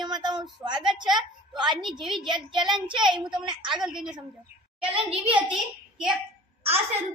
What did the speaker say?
એમાં તમારું સ્વાગત છે. તો આજની જેવી ચેલેન્જ છે એ હું તમને આગળ જઈને સમજાવું. ચેલેન્જ એવી હતી કે આ છે.